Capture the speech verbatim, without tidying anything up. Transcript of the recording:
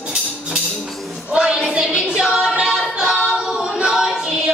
Ой, се вечора столу ночі.